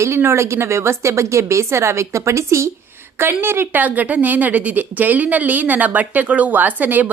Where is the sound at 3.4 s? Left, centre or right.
Right.